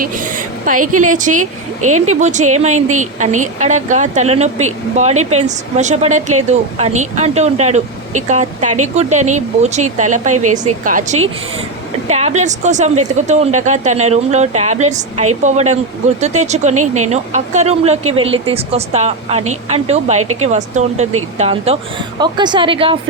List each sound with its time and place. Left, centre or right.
0.0 s a sound: right
0.9 s speech: right
20.2 s speech: right
20.5 s speech: right